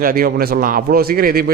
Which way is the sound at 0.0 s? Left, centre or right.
Right.